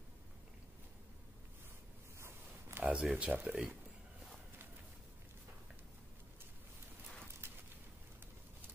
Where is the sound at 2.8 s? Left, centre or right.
Centre.